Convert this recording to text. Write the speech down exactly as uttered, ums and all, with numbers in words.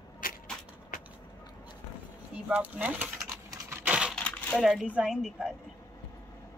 ये आपने पहला डिजाइन दिखा दे।